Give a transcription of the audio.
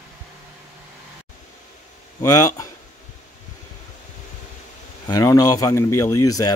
Well, I don't know if I'm going to be able to use that.